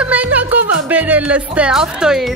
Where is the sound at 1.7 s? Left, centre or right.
Centre.